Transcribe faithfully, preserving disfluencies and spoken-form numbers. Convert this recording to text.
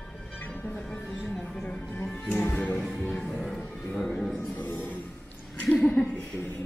Dobra, paździerzyna biorę.